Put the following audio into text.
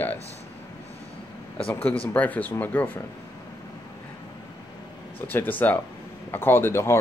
Guys, as I'm cooking some breakfast for my girlfriend. So check this out. I called it the hard.